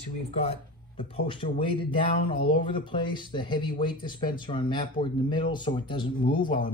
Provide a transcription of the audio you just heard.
So we've got the poster weighted down all over the place, the heavy weight dispenser on matboard in the middle so it doesn't move while I'm